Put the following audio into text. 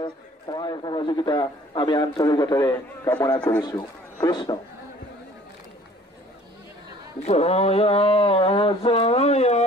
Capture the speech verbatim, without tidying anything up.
সহায় সহযোগিতা আমি আন্তৰিকতাৰে কামনা কৰিছো। কৃষ্ণ। জয় জয়।